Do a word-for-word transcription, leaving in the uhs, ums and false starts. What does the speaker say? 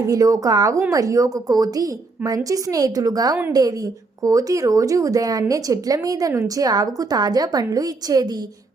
అడవిలో ఒక ఆవు మరియు ఒక కోతి మంచి స్నేహితులుగా ఉండేవి. కోతి రోజు ఉదయాన్నే చెట్ల మీద నుంచి ఆవుకు తాజా పండ్లు ఇచ్చేది.